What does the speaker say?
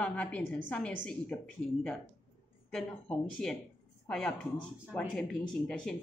让它变成上面是一个平的，跟红线快要平行，完全平行的线。